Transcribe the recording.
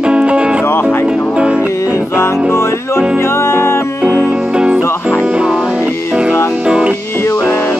Gió hãy nói rằng tôi luôn nhớ em, gió hãy nói rằng tôi yêu em.